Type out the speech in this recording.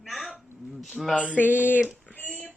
10